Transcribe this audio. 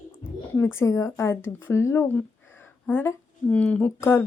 ಮಿಕ್ಸಿಗೆ ಅದು ಫುಲ್ಲು ಅಂದರೆ ಮುಕ್ಕಾಲು.